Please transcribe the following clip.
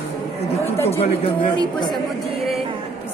E di Noi da tutto quello che hanno detto. genitori possiamo dire che